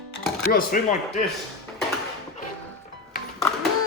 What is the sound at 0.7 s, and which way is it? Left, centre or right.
Speech, left.